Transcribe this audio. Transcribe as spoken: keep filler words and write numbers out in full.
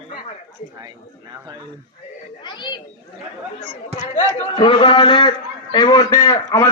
শুরু করা হলে এই মুহূর্তে আমাদের।